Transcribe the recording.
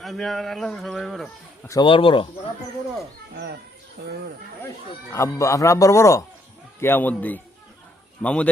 আমি আর আল্লাহ সবাই বড়। সবার বড়? আব্বা, আপনার আব্বার বড়? কেয়ামত দি মামু।